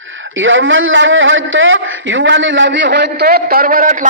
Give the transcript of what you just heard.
યૌવન લાવવું હોય તો, યુવાની લાવવી હોય તો તરવરાટ.